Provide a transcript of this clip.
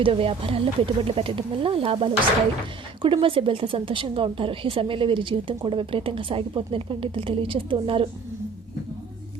వివిధ వ్యాపారాల్లో పెట్టుబడులు పెట్టడం వల్ల లాభాలు వస్తాయి. కుటుంబ సభ్యులతో సంతోషంగా ఉంటారు. ఈ సమయంలో వీరి జీవితం కూడా విపరీతంగా సాగిపోతుందని పండితులు తెలియజేస్తూ ఉన్నారు.